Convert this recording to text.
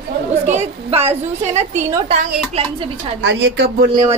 उसके बाजू से ना तीनों टांग एक लाइन से बिछा दी। और ये कब बोलने वाली?